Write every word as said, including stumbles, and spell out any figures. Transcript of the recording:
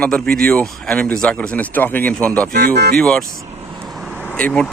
Another video. I'm M D Zakir Hossain is talking in front of you viewers. এই মুহূর্তে।